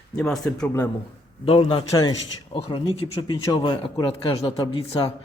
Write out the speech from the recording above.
Nie ma z tym problemu. Dolna część, ochronniki przepięciowe, akurat każda tablica.